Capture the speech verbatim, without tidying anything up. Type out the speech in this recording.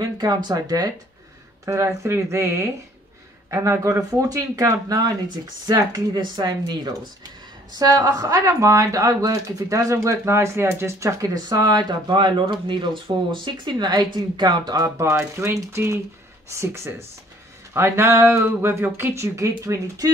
Counts I did that I threw there, and I got a fourteen count now, and it's exactly the same needles. So I don't mind, I work. If it doesn't work nicely, I just chuck it aside. I buy a lot of needles for sixteen and eighteen count. I buy twenty-sixes. I know with your kit you get twenty-two.